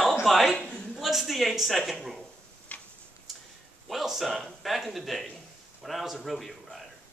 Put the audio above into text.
I'll bite. What's the 8-second rule? Well, son, back in the day, when I was a rodeo rider,